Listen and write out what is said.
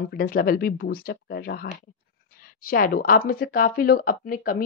Confidence level भी boost up कर रहा है। शैडो, आप में से काफ़ी लोग अपने कमी।